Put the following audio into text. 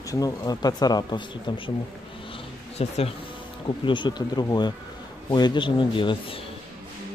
Ну, поцарапав все там, что. Сейчас я куплю что-то другое. Ой, а где же оно делось?